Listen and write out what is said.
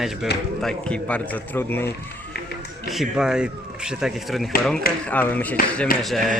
Mecz był taki bardzo trudny, chyba i przy takich trudnych warunkach, ale my się cieszymy, że